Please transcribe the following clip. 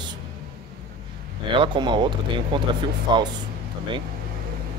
Ela, como a outra, tem um contrafio falso também.